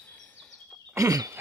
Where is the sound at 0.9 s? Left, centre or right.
Right.